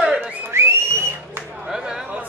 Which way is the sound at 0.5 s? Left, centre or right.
Right.